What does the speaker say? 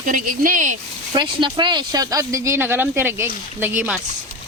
Rig-ig ne. Fresh na fresh. Shout out DJ nagalam ti rig-ig nagimas.